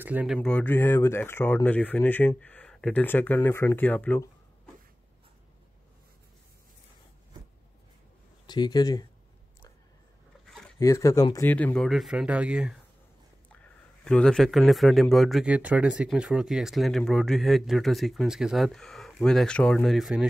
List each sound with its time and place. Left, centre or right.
0.0 s speech: centre
8.5 s speech: centre
10.4 s a sound: centre
10.8 s speech: centre
14.0 s speech: centre